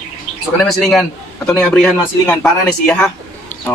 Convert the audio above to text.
So kani mga silingan, ato ni abrihan mga silingan para ni siya ha.